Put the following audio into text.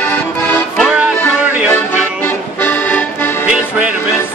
For Accordion Joe, his rhythm is.